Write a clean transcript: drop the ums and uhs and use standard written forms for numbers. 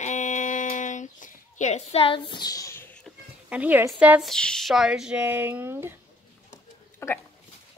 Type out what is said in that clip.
And here it says charging. Okay.